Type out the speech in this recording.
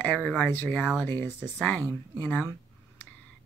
Everybody's reality is the same, you know?